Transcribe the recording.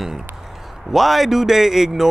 Why do they ignore